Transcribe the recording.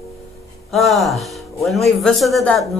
When we visited that